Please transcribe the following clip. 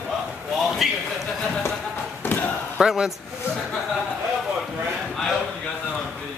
Brent wins. I hope you got that on video.